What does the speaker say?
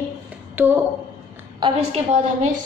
तो अब इसके बाद हमें।